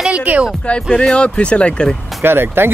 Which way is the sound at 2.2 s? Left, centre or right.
Right.